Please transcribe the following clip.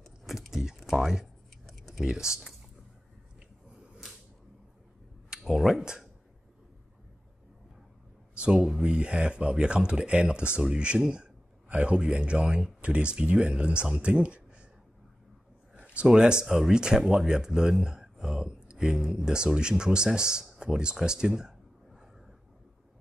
55 meters. All right. So we have come to the end of the solution. I hope you enjoy today's video and learn something. So let's recap what we have learned in the solution process for this question.